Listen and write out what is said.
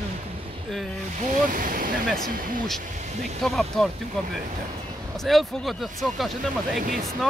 Bort, nem eszünk húst, még tovább tartunk a böjtöt. Az elfogadott szokás nem az egész nap,